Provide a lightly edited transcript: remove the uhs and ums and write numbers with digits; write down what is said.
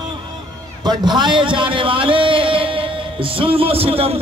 पर ढाए जाने वाले जुल्म सितम।